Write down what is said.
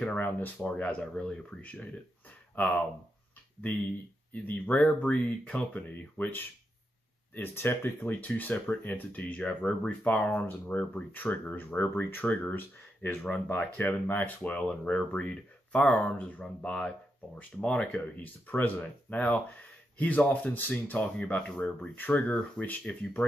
Around this far, guys, I really appreciate it. The Rare Breed Company, which is technically two separate entities. You have Rare Breed Firearms and Rare Breed Triggers. Rare Breed Triggers is run by Kevin Maxwell, and Rare Breed Firearms is run by Lawrence DeMonico. He's the president. Now, he's often seen talking about the Rare Breed Trigger, which if you break